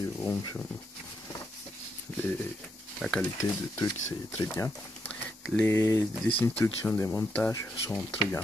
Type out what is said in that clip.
La qualité du truc, c'est très bien. Les instructions de montage sont très bien.